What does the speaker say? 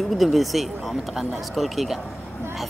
Ugu dambeysay oo mataqaanaa iskoolkayga.